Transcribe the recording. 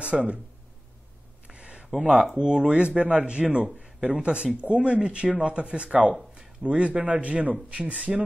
Sandro? Vamos lá, o Luiz Bernardino pergunta assim, como emitir nota fiscal? Luiz Bernardino, te ensino.